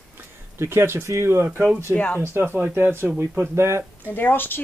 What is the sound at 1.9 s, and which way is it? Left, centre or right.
Speech, centre.